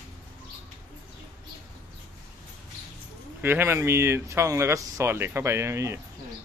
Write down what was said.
คือให้มันมีช่องแล้วก็สอดเหล็กเข้าไปใช่ไหมพี่ ใช่